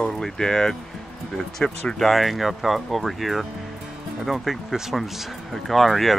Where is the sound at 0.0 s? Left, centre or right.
Centre.